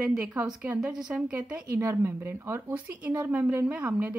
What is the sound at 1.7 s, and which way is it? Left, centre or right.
Speech, right.